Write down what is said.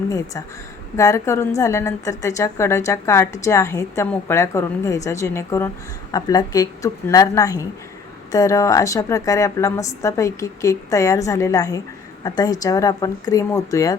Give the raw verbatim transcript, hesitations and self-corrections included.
घ्यायचा. गार करून झाल्यानंतर त्याच्या कडेच्या काठ ज्या आहेत त्या मोकळ्या करून घ्यायचा, जेणेकरून आपला केक तुटणार नाही. तर अशा प्रकारे आपला मस्तपैकी केक तयार झालेला आहे. आता ह्याच्यावर आपण क्रीम ओतूयात.